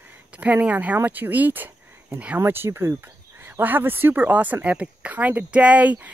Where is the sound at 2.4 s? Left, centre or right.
Right.